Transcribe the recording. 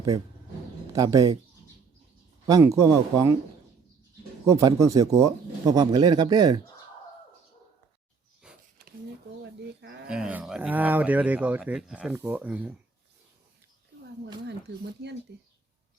ไป ตามไป ฟังความเว้าของ ความฝันของเสี่ยโกพร้อมๆกันเลยนะครับเด้อ นี่โกสวัสดีค่ะ เออสวัสดีครับ อ้าวเดี๋ยวเดี๋ยวโก สวัสดีครับ เส้นโกเออ คือว่าหวนว่าหันถือมาเทียนติ